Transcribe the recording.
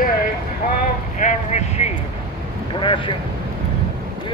They have and receive blessing.